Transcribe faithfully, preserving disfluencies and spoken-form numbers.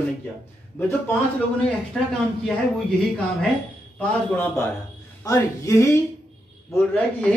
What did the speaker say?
ने किया। जो पांच लोगों ने एक्स्ट्रा काम किया है वो यही काम है, पांच गुणा बारह। और यही बोल रहा है कि यही।